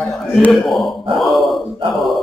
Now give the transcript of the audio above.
Телефон.